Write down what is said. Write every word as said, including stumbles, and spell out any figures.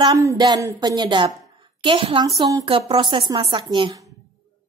Dan penyedap. Oke, langsung ke proses masaknya.